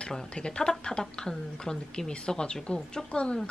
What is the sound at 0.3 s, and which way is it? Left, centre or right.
A woman's voice, left.